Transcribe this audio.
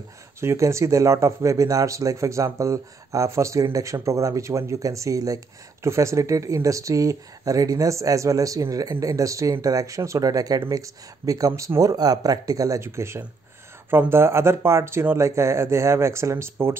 So you can see there are a lot of webinars, like for example, first year induction program, which one you can see, like to facilitate industry readiness as well as in industry interaction, so that academics becomes more practical education. From the other parts, like they have excellent sports.